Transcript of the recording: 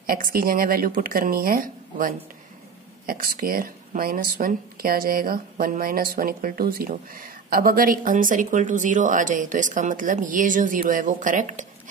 X की जगह value put करनी है 1, x square minus 1 क्या आ जाएगा 1 minus 1 equal to 0। अब अगर answer equal to 0 आ जाए तो इसका मतलब ये जो 0 है वो करेक्ट।